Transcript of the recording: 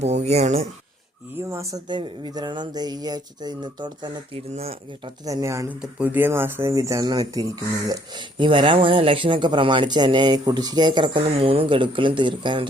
പോവുകയാണ്. ഈ മാസത്തെ വിതരണം ഈ ആഴ്ചത്തെ ഇന്നത്തോടെ തന്നെ തീരുന്ന ഘട്ടത്തിൽ തന്നെയാണ് പുതിയ മാസത്തെ വിതരണം എത്തിയിരിക്കുന്നത്. ഈ വരാൻ പോകുന്ന ഇലക്ഷനൊക്കെ പ്രമാണിച്ച് തന്നെ കുടിശ്ശികയായി കിടക്കുന്ന 3 ഗഡുക്കളും തീർക്കാനായിട്ട്.